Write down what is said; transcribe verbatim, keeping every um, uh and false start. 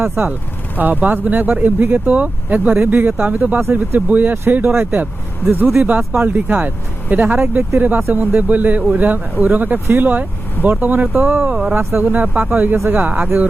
চাল বাসগুলো একবার এমভি গেত, একবার এমভি গেত। আমি তো বাসের ভিতরে বইয়া সেই ডরাইতাম যে যদি বাস পাল্টি খায়। এটা হারেক ব্যক্তির বাসের মধ্যে বললে ওইরকম ওইরকম একটা ফিল হয়। বর্তমানে তো রাস্তাগুলো পাকা হয়ে গেছে গা, আগে।